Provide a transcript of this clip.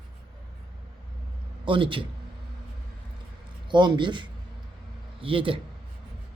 12, 11, 7.